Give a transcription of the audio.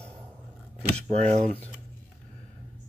Chris Brown.